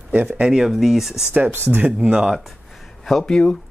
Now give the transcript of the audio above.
If any of these steps did not help you,